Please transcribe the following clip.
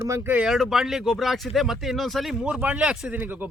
ಮಂಕ್ 2 ಬಾಂಡ್ಲಿ ಗೊಬ್ಬರ ಹಾಕ್ಸಿದೆ, ಮತ್ತೆ ಇನ್ನೊಂದ್ಸಲಿ 3 ಬಾಂಡ್ಲಿ ಹಾಕ್ಸಿದ್ದೀನಿ ಈಗ ಗೊಬ್ಬರ.